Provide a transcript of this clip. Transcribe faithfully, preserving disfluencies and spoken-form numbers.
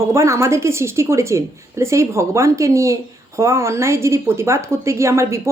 ভগবান আমাদেরকে সৃষ্টি করেছেন, তাহলে সেই ভগবানকে নিয়ে হওয়া অন্যায়ের যদি প্রতিবাদ করতে গিয়ে আমার বিপদ।